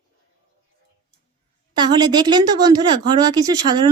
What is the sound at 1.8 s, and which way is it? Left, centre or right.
Speech, centre.